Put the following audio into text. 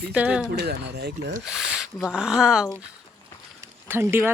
तीच ट्रेन पुढे जाणार आहे, ऐकलं? वाव, थंडी.